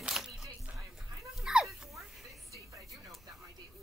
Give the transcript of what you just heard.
Date, but I am kind of nervous for this date, but I do know that my date.